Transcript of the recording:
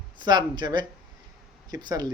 สั้นใช่ไหม คลิปสั้น